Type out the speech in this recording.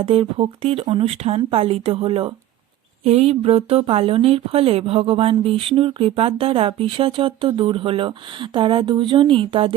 তাদের ভক্তির অনুষ্ঠান পালিত হল। এই ব্রত পালনের ফলে ভগবান বিষ্ণুর কৃপার দ্বারা পিশাচত্ব দূর হল। তারা দুজনই তাদের।